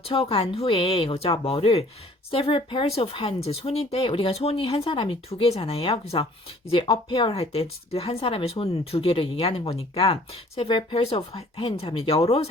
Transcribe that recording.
거쳐간 후에 이거죠. 뭐를? Several pairs of hands, 손인데 우리가 손이 한 사람이 두 개잖아요. 그래서 이제 a pair 할 때 그 한 사람의 손 두 개를 얘기하는 거니까 several pairs of hands 하면 여러.